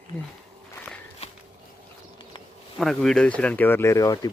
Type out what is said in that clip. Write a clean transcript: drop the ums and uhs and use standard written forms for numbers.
మనకు వీడియో తీసడానికి ఎవరు లేరు కాబట్టి.